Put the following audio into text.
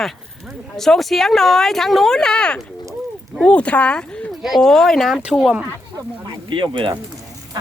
ส่งเสียงหน่อยทางนู้นน่ะ อู้ท้าโอ้ยน้ำท่วม เกี่ยวไปละ